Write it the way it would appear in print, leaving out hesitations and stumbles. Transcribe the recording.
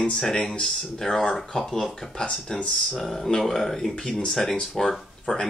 Settings. There are a couple of capacitance, impedance settings for.